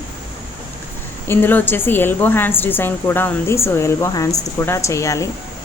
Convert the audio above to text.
ఇందులో వచ్చేసి elbow hands design కూడా ఉంది. So elbow hands కూడా చేయాలి.